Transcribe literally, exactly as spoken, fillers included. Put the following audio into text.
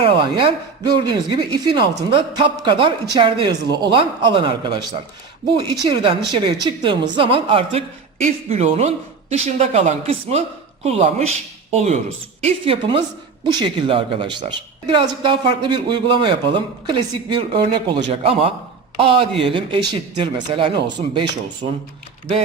Alan yer gördüğünüz gibi if'in altında tab kadar içeride yazılı olan alan arkadaşlar. Bu içeriden dışarıya çıktığımız zaman artık if bloğunun dışında kalan kısmı kullanmış oluyoruz. If yapımız bu şekilde arkadaşlar. Birazcık daha farklı bir uygulama yapalım. Klasik bir örnek olacak ama A diyelim eşittir mesela ne olsun, beş olsun. B.